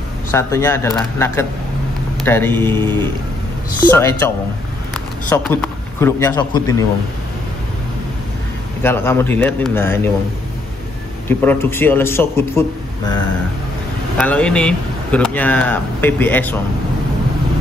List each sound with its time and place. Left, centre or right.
0.3 s a man's voice: centre
2.7 s speech: centre
3.9 s a man's voice: centre
5.3 s a man's voice: centre
8.8 s a man's voice: centre
11.2 s a man's voice: centre
14.1 s speech: centre